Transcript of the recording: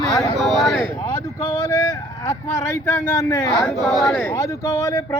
ఆదుకోవాలి ఆక్వా రైతాంగాన్ని ఆదుకోవాలి.